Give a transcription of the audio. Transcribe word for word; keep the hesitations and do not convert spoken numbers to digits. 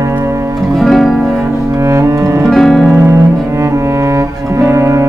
(no speech)